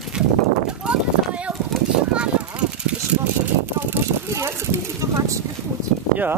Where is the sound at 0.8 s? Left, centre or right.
Centre.